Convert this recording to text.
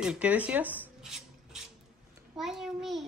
¿El qué decías? What do you mean?